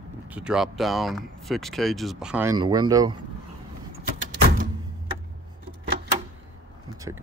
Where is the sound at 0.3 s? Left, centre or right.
Centre.